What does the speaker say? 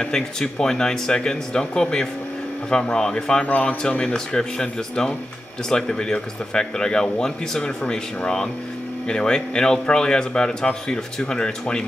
I think 2.9 seconds. Don't quote me if I'm wrong. If I'm wrong, tell me in the description. Just don't dislike the video because the fact that I got one piece of information wrong. Anyway, and it probably has about a top speed of 220